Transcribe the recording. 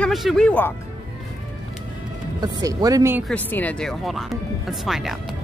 How much did we walk? Let's see. What did me and Christina do? Hold on. Let's find out.